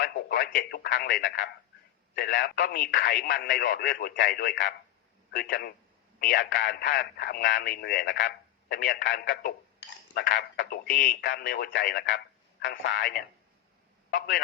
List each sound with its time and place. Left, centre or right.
0.0 s speech: left